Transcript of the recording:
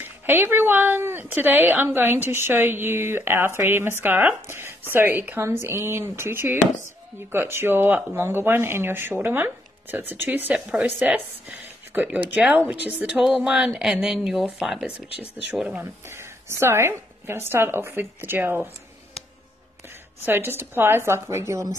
Hey everyone, today I'm going to show you our 3D mascara. So it comes in two tubes. You've got your longer one and your shorter one. So it's a two-step process. You've got your gel, which is the taller one, and then your fibers, which is the shorter one. So I'm going to start off with the gel. So it just applies like regular